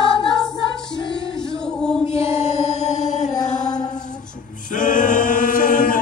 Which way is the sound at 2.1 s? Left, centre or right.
Left.